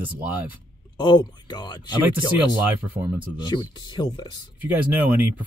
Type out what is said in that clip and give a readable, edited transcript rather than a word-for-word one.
This live. Oh my God. I'd like to see a live performance of this. She would kill this. If you guys know any